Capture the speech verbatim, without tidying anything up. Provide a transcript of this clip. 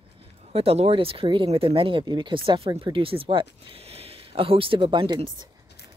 What the Lord is creating within many of you, because suffering produces what? A host of abundance.